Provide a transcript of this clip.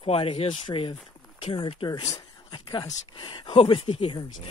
Quite a history of characters like us over the years.